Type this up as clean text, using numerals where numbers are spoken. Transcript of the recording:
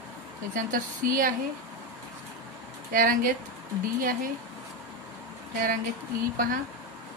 त्याच्यानंतर सी आहे, या रांगेत डी आहे, या रांगेत ई पहा.